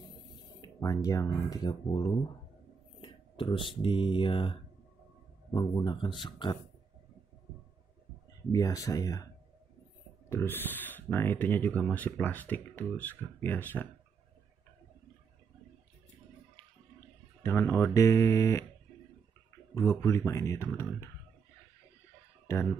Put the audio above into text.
Panjang 30. Terus dia menggunakan sekat biasa ya. Terus nah itunya juga masih plastik tuh, sekat biasa. Dengan OD 25 ini ya teman-teman. Dan